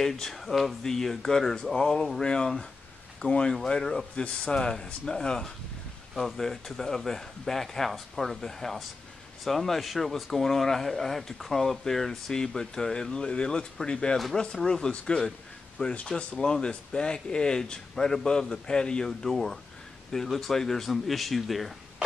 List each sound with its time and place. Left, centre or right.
0.0 s speech: centre
14.4 s speech: centre
15.8 s speech: left
16.3 s speech: centre